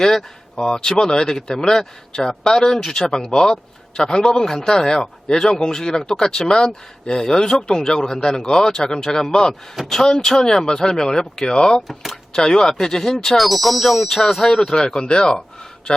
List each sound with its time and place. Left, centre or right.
0.0 s a man's voice: centre
11.9 s speech: centre
12.3 s a man's voice: centre